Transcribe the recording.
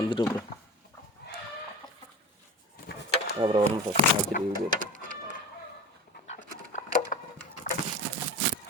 வந்துட்டு அப்புறம் ஒரு நிமிஷம் வச்சுட்டு வீடியோ.